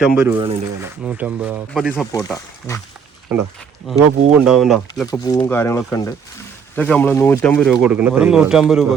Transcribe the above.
150 രൂപയാണ് ഇതിന്റെ വില. 150. പതി സപ്പോട്ട കണ്ടോ, ഇപ്പൊ പൂവുണ്ടാവും, ഇതൊക്കെ പൂവും കാര്യങ്ങളൊക്കെ ഉണ്ട്. ഇതൊക്കെ നമ്മൾ 150 രൂപ കൊടുക്കുന്ന 150 രൂപ.